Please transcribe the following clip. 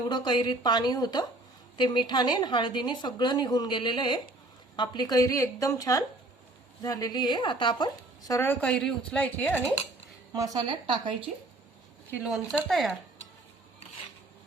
एवढं कैरीत पाणी होतं ते मिठाने आणि हळदीने सगळं निघून गेलेलं आहे. आपली कैरी एकदम छान झालेली आहे. आता आपण सरळ कैरी उचलायची आणि मसाल्यात टाकायची की लोणचं तयार.